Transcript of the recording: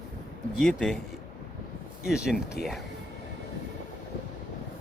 Діти і жінки.